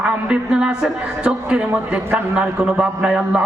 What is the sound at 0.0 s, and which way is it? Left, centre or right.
A man's voice, centre.